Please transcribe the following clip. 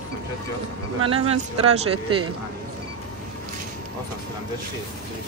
Ma ne, meni se draže te. 876.